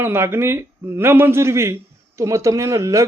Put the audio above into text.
मागणी न मंजूर वी तो म तमने लग।